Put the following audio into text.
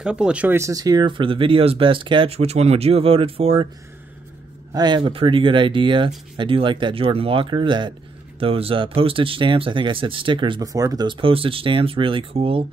Couple of choices here for the video's best catch. Which one would you have voted for? I have a pretty good idea. I do like that Jordan Walker, those postage stamps. I think I said stickers before, but those postage stamps, really cool.